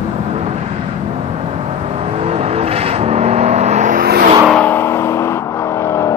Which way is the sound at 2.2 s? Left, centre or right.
Right.